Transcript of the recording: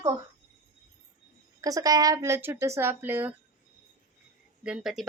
कसं काय आहे आपलं छोटस आपलं गणपती.